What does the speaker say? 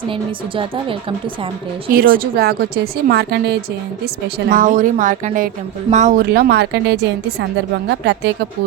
నేను మీ Sujatha, welcome to Sam creation. ఈ రోజు వ్లాగ్ వచ్చేసి మార్కండేయ జయంతి స్పెషల్. మా ఊరి మార్కండేయ టెంపుల్. మా ఊరిలో మార్కండేయ జయంతి సందర్భంగా ప్రత్యేక.